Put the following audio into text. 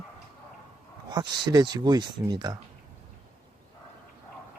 확실해지고 있습니다.